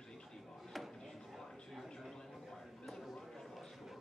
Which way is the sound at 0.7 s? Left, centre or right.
Centre.